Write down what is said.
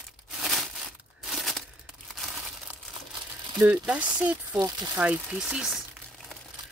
Now, this said 45 pieces.